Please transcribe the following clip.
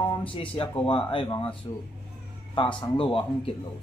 Sese akou a, ahivanga chu tahsan lou a hung kit lou.